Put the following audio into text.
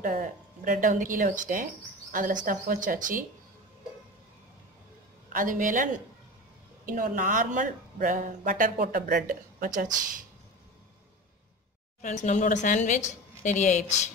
ப்ரெட்டை வந்து கீழே வச்சுட்டேன். அதில் ஸ்டஃப் வச்சாச்சு. அது மேலே இன்னொரு நார்மல் பட்டர் போட்ட ப்ரெட் வச்சாச்சு. ஃப்ரெண்ட்ஸ், நம்மளோட சாண்ட்விச் ரெடி ஆயிடுச்சு.